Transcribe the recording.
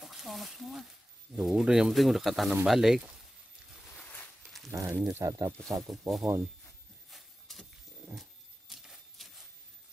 Sono semua. Ya udah, yang penting udah ketanam balik. Nah, ini saya dapat satu pohon.